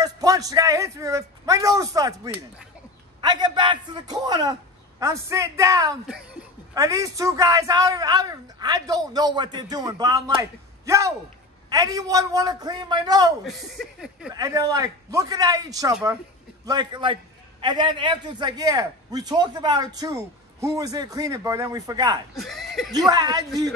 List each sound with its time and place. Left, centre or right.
0.0 s a man's voice: centre
13.4 s speech: centre
14.3 s a man's voice: centre
15.9 s speech: centre
16.6 s a man's voice: centre
22.4 s speech: centre
22.9 s a man's voice: centre